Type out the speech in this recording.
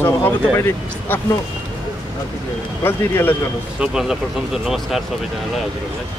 अब तपाईँले आफ्नो गल्ती रियलाइज गर्नुहोस्। सबभन्दा प्रथम त नमस्कार सबैजनालाई, हजुरहरूलाई।